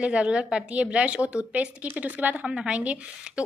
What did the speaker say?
ज़रूरत पड़ती है ब्रश और टूथपेस्ट की। फिर उसके बाद हम नहाएंगे। तो।